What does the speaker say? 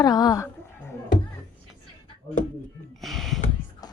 알아.